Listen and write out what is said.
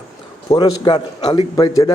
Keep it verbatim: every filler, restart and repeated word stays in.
Forest guard આલિકભાઈ જેડા.